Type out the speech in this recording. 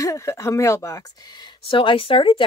A mailbox. So I started